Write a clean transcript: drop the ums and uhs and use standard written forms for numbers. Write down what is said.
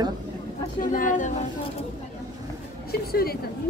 İleride var. Şimdi söyleyin.